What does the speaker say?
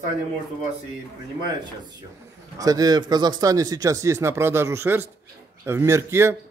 Казахстане, может, у вас и принимают сейчас еще. Кстати, в Казахстане сейчас есть на продажу шерсть в Мерке.